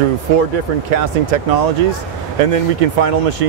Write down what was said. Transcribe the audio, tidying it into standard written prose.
Through 4 different casting technologies, and then we can final machine.